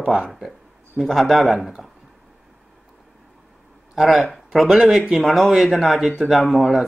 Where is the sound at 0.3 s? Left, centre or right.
Centre.